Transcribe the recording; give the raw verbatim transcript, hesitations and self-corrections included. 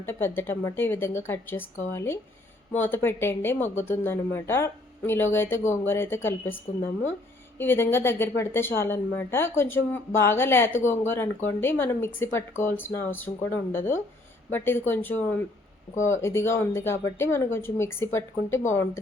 పెద్ద టమాటా ఈ విధంగా కట్ చేసుకోవాలి. మూత పెట్టేయండి, మగ్గుతుందనమాట. ఈలోగా అయితే గోంగూర అయితే కలిపేసుకుందాము. ఈ విధంగా దగ్గర పెడితే చాలన్నమాట. కొంచెం బాగా లేత గోంగూర అనుకోండి, మనం మిక్సీ పట్టుకోవాల్సిన అవసరం కూడా ఉండదు. బట్ ఇది కొంచెం ఇదిగా ఉంది కాబట్టి మనం కొంచెం మిక్సీ పట్టుకుంటే బాగుంటుంది.